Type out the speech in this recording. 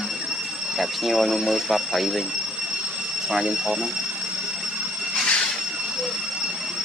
តែភ្ញៀវឲ្យមកមើលស្វាព្រៃវិញស្វាយើងថតហ្នឹង។